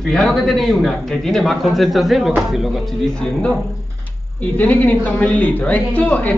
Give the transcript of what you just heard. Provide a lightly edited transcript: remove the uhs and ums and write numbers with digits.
Fijaros que tenéis una que tiene más concentración, lo que estoy diciendo, y tiene 500 mililitros. Esto es